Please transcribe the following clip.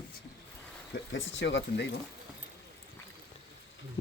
베스치어 같은데 이거?